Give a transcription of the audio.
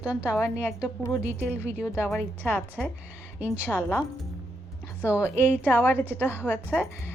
Tower নিয়ে একটা পুরো ডিটেল ভিডিও দেওয়ার ইচ্ছা আছে ইনশাল্লাহ। সো এই টাওয়ারে যেটা হয়েছে,